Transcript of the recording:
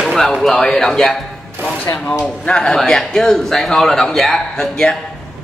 Cũng là một loài động vật. Con san hô. Nó là thực vật chứ. San hô là động vật. Thực vật.